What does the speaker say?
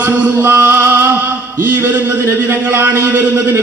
റസൂലുള്ളാഹ്, ഈ വരുന്നത് നബി തങ്ങളാണ്, ഈ വരുന്നത്.